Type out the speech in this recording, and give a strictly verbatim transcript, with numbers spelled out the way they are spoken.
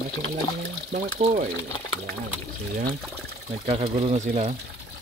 Aking alagang mga koi. Yan. So yan. Nagkakagulo na sila.